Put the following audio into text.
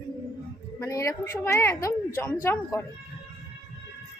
মানে এরকম সময় একদম জমজম করে।